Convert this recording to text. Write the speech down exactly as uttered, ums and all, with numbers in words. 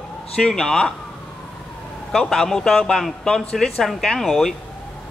Siêu nhỏ, cấu tạo motor bằng tôn silic xanh cán nguội.